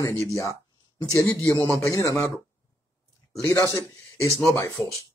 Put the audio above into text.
Ni biara. Nti ɛne die mu, ɔmampanyini Nana Addo, leadership is not by force.